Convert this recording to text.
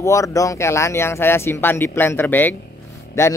Wordongkelan yang saya simpan di planter bag. Dan